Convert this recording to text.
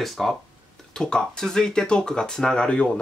ですかとか、続いてトークがつながるような。